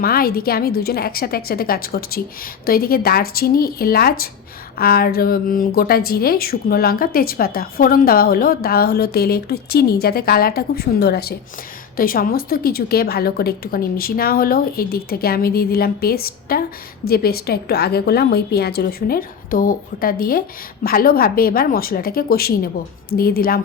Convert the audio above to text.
মা এদিকে আমি দুজন একসাথে একসাথে কাজ করছি। তো এদিকে দারচিনি, এলাচ আর গোটা জিরে, শুকনো লঙ্কা, তেজপাতা ফোড়ন দেওয়া হলো। তেলে একটু চিনি, যাতে কালারটা খুব সুন্দর আসে। তো এই সমস্ত কিছুকে ভালো করে একটুখানি মিশিয়ে নেওয়া হলো। এই দিক থেকে আমি দিয়ে দিলাম পেস্টটা, যে পেস্টটা একটু আগে করলাম ওই পেঁয়াজ রসুনের। তো ওটা দিয়ে ভালোভাবে এবার মশলাটাকে কষিয়ে নেব। দিয়ে দিলাম।